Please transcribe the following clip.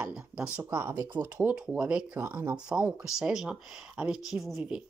Dans ce cas, avec votre autre ou avec un enfant ou que sais-je, hein, avec qui vous vivez.